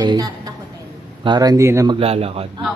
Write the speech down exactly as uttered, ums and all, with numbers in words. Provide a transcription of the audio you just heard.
The, the hotel. Para hindi na maglalakad.